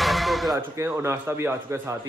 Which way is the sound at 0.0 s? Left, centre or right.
Centre.